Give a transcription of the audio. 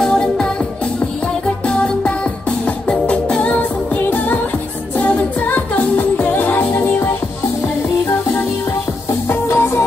모른다. 네 얼굴 떠오른다. 눈빛도 손길도 스쳐본 적 없는데 나 이러니 왜 떨리고 그러니 왜.